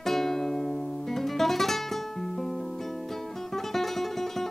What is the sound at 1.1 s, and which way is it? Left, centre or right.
Guitar, centre.